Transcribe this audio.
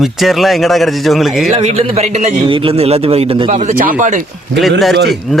மிச்சர்லாம் எங்கடா கிடைச்சிச்சு உங்களுக்கு? எல்லாம் வீட்ல இருந்து பறிட்டு இருந்தாச்சு. வீட்ல இருந்து எல்லாத்தையும் பறிக்கிட்டு வந்தாச்சு. சாப்பாடு. இல்ல, இந்த அரிசி.